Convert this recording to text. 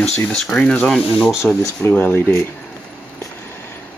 You'll see the screen is on and also this blue LED.